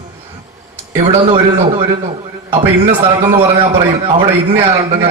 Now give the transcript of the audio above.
എവിടെ നിന്ന് വരുന്നു? അപ്പൊ ഇന്ന സ്ഥലത്തെന്ന് പറഞ്ഞാൽ പറയും അവിടെ ഇന്നയാളുണ്ടെന്ന്.